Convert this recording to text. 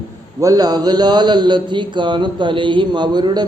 വൽ അഗ്ലാൽ അല്ലത്തി കാനത്ത് അലൈഹിം, അവരുടെ